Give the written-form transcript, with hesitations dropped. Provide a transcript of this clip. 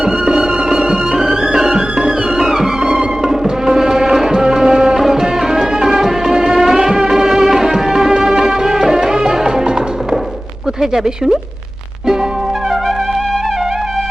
কোথায় যাবে শুনি?